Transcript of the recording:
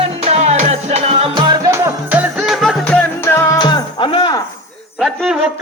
రక్షణ మార్గము తెలిసి బతుకన్నా. అన్నా, ప్రతి ఒక్క.